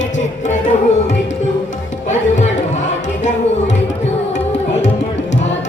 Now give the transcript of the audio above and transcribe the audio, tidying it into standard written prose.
ಚಿತ್ರದ ಹೂವಿತ್ತು, ಪದುಮಳು ಹಾಕಿದ ಹೂವಿತ್ತು, ಪದುಮಳು.